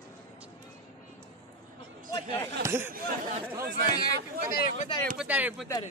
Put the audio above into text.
What the? Put that in, put that in, put that in, put that in.